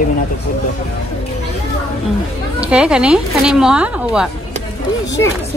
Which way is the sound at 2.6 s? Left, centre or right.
Centre.